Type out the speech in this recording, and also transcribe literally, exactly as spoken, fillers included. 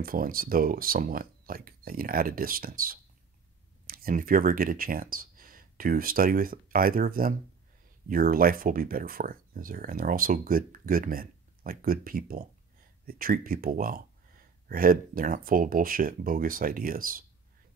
Influence, though somewhat like, you know, at a distance. And if you ever get a chance to study with either of them, your life will be better for it. Is there? And they're also good, good men, like good people. They treat people well. Their head, they're not full of bullshit, bogus ideas.